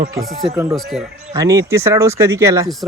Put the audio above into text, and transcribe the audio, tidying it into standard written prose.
असं second dose केला. आणि तिसरा डोस कधी केला? तिसरा.